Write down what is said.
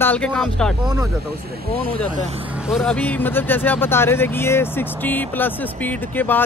डाल के काम स्टार्ट ऑन हो जाता है उसी टाइम। ऑन हो जाता है। और अभी मतलब जैसे आप बता रहे थे कि ये 60 प्लस स्पीड के बाद।